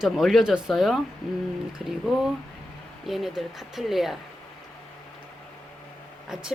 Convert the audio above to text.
좀 올려줬어요. 그리고 얘네들 카틀레야. 아침.